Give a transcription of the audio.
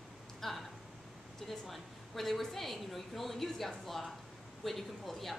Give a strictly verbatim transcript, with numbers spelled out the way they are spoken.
uh, to this one, where they were saying, you know, you can only use Gauss's law when you can pull E out.